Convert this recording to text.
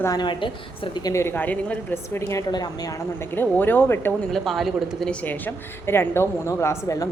പ്രധാനമായിട്ട് ശ്രദ്ധിക്കേണ്ട ഒരു കാര്യം, നിങ്ങളൊരു ബ്രസ്റ്റ് ഫീഡിംഗ് ആയിട്ടുള്ളൊരു അമ്മയാണെന്നുണ്ടെങ്കിൽ ഓരോ വട്ടവും നിങ്ങൾ പാല് കൊടുത്തതിന് ശേഷം രണ്ടോ മൂന്നോ ഗ്ലാസ് വെള്ളം.